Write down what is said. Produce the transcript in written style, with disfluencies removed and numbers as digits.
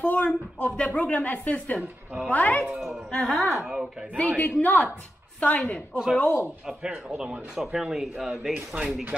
Form of the program assistant, right? Uh-huh. Okay. They did not sign it overall. So, hold on one. So apparently they signed the